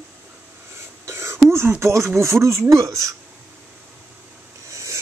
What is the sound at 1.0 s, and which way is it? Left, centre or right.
Whispering, right.